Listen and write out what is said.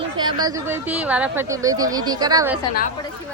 છે આ બાજુ બધી વારાફરતી બધી વિધિ કરાવે છે અને આપણે સિવાય.